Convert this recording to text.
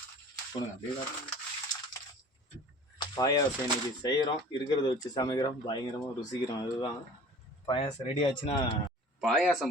போடுங்க அப்படியே. பாயாசம் இன்னைக்கு செய்கிறோம், இருக்கிறத வச்சு சமைக்கிறோம், பயங்கரமாக ருசிக்கிறோம். அதுதான் பாயாசம் ரெடி ஆச்சுன்னா பாயாசம்.